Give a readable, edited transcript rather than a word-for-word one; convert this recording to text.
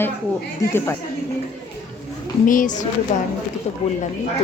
ও দিতে পারে। মেয়ে এসেছিলো বারাণী থেকে তো বললামই। তো।